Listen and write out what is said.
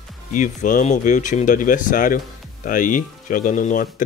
E vamos ver o time do adversário. Tá aí, jogando numa